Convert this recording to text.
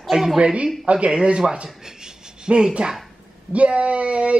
Are you ready? Okay, let's watch it. Meta. Yay!